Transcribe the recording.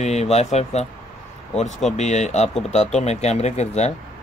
Y5 का, और इसको अभी आपको बताता हूँ मैं कैमरे के रिजल्ट।